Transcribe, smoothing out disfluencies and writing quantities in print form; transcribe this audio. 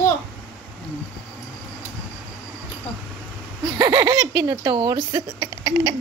Pinutors.